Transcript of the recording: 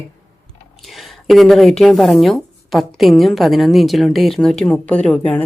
ഇതിന്റെ റേറ്റ് ഞാൻ പറഞ്ഞു, 10 ഇഞ്ചും 11 ഇഞ്ചിലുണ്ട്. 230 രൂപയാണ്.